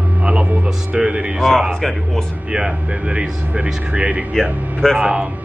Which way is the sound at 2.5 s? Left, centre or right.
Centre.